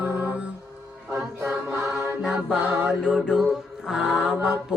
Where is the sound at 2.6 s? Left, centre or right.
Right.